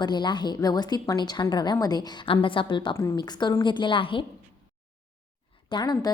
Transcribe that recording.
वापरलेला आहे. व्यवस्थितपणे छान रव्यामध्ये आंब्याचा पल्प आपण मिक्स करून घेतलेला आहे. त्यानंतर.